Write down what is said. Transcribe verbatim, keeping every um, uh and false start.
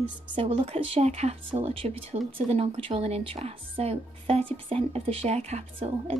So we'll look at the share capital attributable to the non-controlling interest. So thirty percent of the share capital at